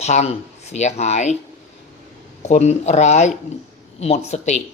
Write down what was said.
พังเสียหาย คนร้าย หมดสติ